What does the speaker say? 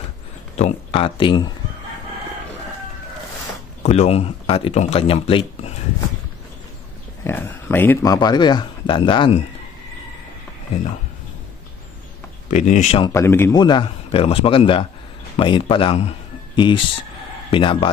Itong ating gulong at itong kanyang plate. Ayan. Mainit mga pare ko ya. Dahan-dahan. Ayan o. Pwede nyo siyang palamigin muna, pero mas maganda, mainit pa lang is binabal.